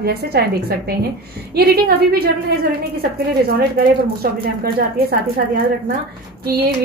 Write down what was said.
जैसे चाहे देख सकते हैं। ये रीडिंग अभी भी जनरल है, जरूरी नहीं कि सबके लिए रेजोनेट करे, पर most of the time कर जाती है। साथ ही साथ याद रखना कि ये